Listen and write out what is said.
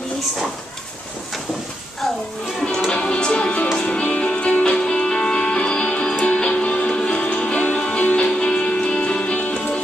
Oh.